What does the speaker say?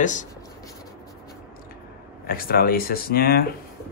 Extra lacesnya.